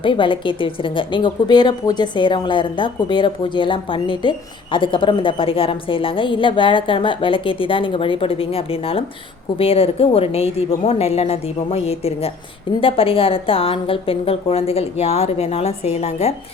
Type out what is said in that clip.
போய் விளக்கேற்றி வச்சுருங்க. நீங்கள் குபேர பூஜை செய்கிறவங்களா இருந்தால் குபேர பூஜையெல்லாம் பண்ணிவிட்டு அதுக்கப்புறம் இந்த பரிகாரம் செய்யலாங்க. இல்லை வியாழக்கிழமை விளக்கேற்றி தான் நீங்கள் வழிபடுவீங்க அப்படின்னாலும் குபேரருக்கு ஒரு நெய் தீபமோ நெல்லெண்ணெய் தீபமோ ஏற்றிருங்க. இந்த பரிகாரத்தை ஆண்கள், பெண்கள், குழந்தைகள் யார் வேணாலும் செய்யலாங்க.